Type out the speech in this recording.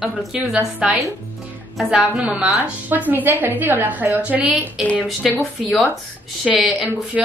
אבל כאילו זה הסטייל. אז אהבנו ממש. חוץ מזה קניתי גם לאחיות שלי שתי גופיות שהן גופיות.